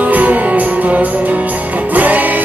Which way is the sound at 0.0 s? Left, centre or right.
Right.